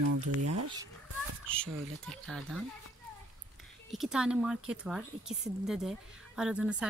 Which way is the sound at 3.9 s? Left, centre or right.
Centre.